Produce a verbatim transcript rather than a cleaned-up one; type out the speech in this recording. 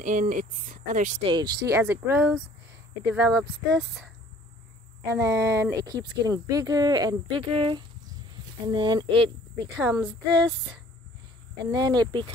In its other stage. See, as it grows, it develops this, and then it keeps getting bigger and bigger, and then it becomes this, and then it becomes